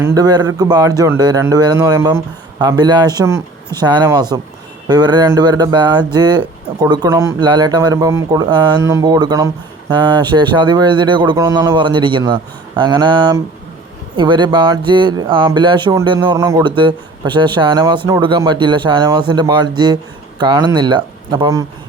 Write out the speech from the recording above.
രണ്ട് പേർക്ക് ബാഡ്ജുണ്ട്. രണ്ട് പേരെന്ന് പറയുമ്പം അഭിലാഷും ഷാനവാസും. അപ്പോൾ ഇവരുടെ രണ്ടുപേരുടെ ബാഡ്ജ് കൊടുക്കണം, ലാലേട്ടൻ വരുമ്പം മുമ്പ് കൊടുക്കണം, ശേഷാദി എഴുതിയിട്ട് കൊടുക്കണമെന്നാണ് പറഞ്ഞിരിക്കുന്നത്. അങ്ങനെ ഇവർ ബാഡ്ജ് അഭിലാഷ് കൊണ്ടുവന്ന് ഒരെണ്ണം കൊടുത്ത്, പക്ഷേ ഷാനവാസിന് കൊടുക്കാൻ പറ്റിയില്ല. ഷാനവാസിന്റെ ബാഡ്ജ് കാണുന്നില്ല. അപ്പം.